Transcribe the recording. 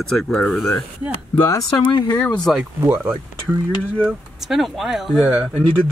It's like right over there. Yeah. Last time we were here was like, what, like 2 years ago? It's been a while. Yeah, and you did